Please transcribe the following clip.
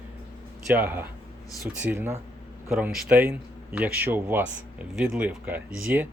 Тяга суцільна, кронштейн. Якщо у вас відливка є,